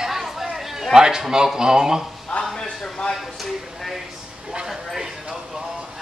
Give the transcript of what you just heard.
Mike's from Oklahoma. I'm Mr. Michael Stephen Hayes, born and raised in Oklahoma.